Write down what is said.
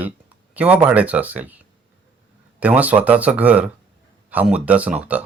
किंवा भाड्याचं असेल. तेव्हा स्वतःचं घर हा मुद्दाच नव्हता.